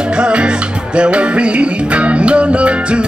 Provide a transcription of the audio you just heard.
Comes, there will be no do.